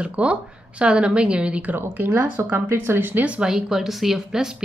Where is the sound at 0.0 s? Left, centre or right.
Right.